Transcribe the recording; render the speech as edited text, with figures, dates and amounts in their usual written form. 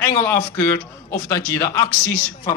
Engel afkeurt of dat je de acties van